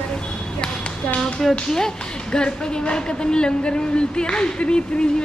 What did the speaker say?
कहाँ पे होती है, घर पे कई बार कतनी लंगर में मिलती है ना, इतनी इतनी सी।